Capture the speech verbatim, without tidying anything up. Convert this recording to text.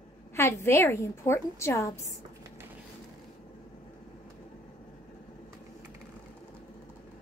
had very important jobs.